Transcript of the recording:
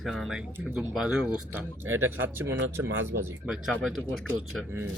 নাই, একদম বাজে অবস্থা। এটা খাচ্ছি মনে হচ্ছে মাছ ভাজি। ভাই চাপাইতে কষ্ট হচ্ছে।